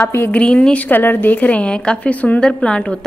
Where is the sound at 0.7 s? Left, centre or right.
Left; by 3.1 s centre.